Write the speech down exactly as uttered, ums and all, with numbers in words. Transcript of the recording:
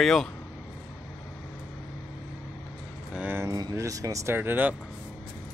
And we're just gonna start it up.